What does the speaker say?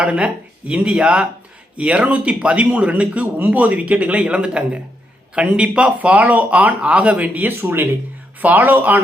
ஆடின இந்தியா 213 ரன்னுக்கு 9 விக்கெட்டுகளை இழந்துட்டாங்க. கண்டிப்பாக ஃபாலோ ஆன் ஆக வேண்டிய சூழ்நிலை. Follow on.